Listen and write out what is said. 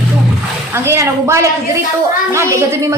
Ang gina nagbalik dito. Na di ka.